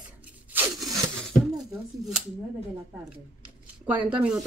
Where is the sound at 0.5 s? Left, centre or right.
Centre.